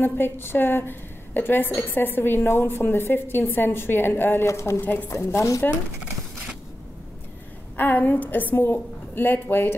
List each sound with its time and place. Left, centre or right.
0.0 s a woman's voice: left
4.5 s a woman's voice: left
4.7 s a woman's voice: left
5.1 s speech: left
7.7 s a woman's voice: left